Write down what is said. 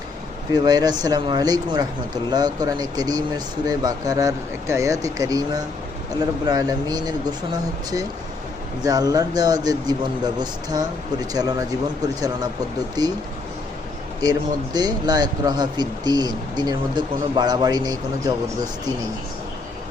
প্রিয় ভাইরা, আসসালামু আলাইকুম রহমতুল্লাহ। কোরআনে করিমের সূরা বাকারার একটা আয়াতে কারিমা, আল্লাহ রাব্বুল আলামিনের ঘোষণা হচ্ছে যে আল্লাহর দেওয়া যে জীবন ব্যবস্থা পরিচালনা, জীবন পরিচালনা পদ্ধতি, এর মধ্যে লা ইকরাহা ফিদ্দিন, দিনের মধ্যে কোনো বাড়াবাড়ি নেই, কোনো জবরদস্তি নেই।